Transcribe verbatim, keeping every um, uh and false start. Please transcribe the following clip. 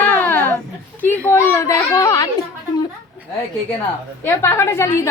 কি করলো দেখো। এই কে কে না। এ পাখাটা চালিয়ে দাও।